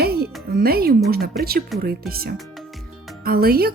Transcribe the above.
Нею можна причепуритися. Але як